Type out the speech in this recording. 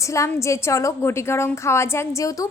ছিলাম যে চলো ঘটি গরম খাওয়া যাক, যেহেতু।